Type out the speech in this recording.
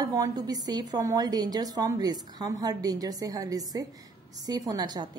Want to be safe from all dangers, from risk. हम हर danger से, हर risk से safe होना चाहते हैं।